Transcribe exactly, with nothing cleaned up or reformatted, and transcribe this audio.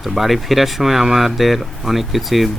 তো বাড়ি ফেরার সময় আমাদের অনেক কিছুই।